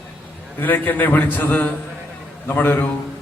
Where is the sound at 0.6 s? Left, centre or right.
Left.